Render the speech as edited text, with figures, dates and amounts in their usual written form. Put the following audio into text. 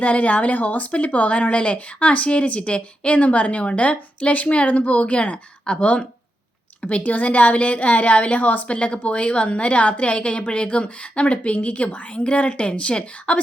ഏതായാലും രാവിലെ ഹോസ്പിറ്റലിൽ പോകാനുള്ളല്ലേ, ആ ശരി ചിറ്റേ എന്നും പറഞ്ഞുകൊണ്ട് ലക്ഷ്മി അവിടെ നിന്ന് പോവുകയാണ്. അപ്പോൾ പിറ്റേ ദിവസം രാവിലെ ഹോസ്പിറ്റലിലൊക്കെ പോയി വന്ന് രാത്രി ആയി കഴിഞ്ഞപ്പോഴേക്കും നമ്മുടെ പിങ്കിക്ക് ഭയങ്കര ടെൻഷൻ. അപ്പോൾ